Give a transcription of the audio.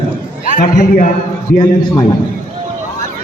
Kathalia 42 mile.